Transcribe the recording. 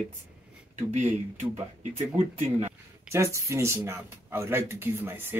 To be a YouTuber, it's a good thing now. Just finishing up, I would like to give myself.